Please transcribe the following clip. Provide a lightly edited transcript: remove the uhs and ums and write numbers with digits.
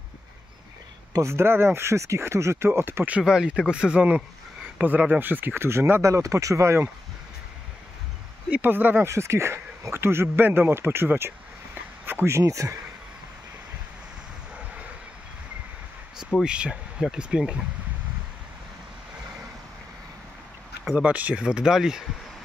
Pozdrawiam wszystkich, którzy tu odpoczywali tego sezonu. Pozdrawiam wszystkich, którzy nadal odpoczywają. I pozdrawiam wszystkich, którzy będą odpoczywać w Kuźnicy. Spójrzcie, jak jest pięknie. Zobaczcie w oddali.